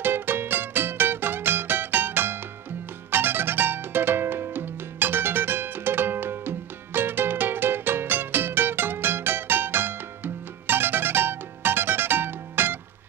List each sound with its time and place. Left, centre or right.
0.0 s music: right